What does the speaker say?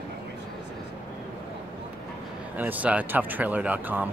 And it's toughtrailer.com.